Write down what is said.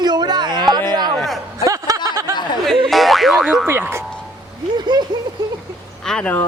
อยู่ไม่ได้เอาเดียว กูเปียก อ่ะเดี๋ยว